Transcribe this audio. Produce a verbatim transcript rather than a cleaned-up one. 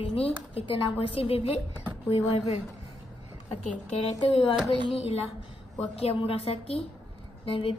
Ini kita nak unboxing Beyblade Wyvern. Okey, karakter Wyvern ini ialah Wakiya Murasaki dan.